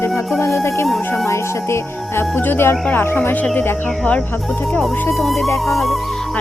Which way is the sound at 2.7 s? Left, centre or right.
Left.